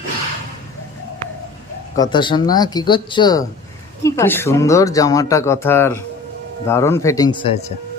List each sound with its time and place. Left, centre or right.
2.0 s speech: centre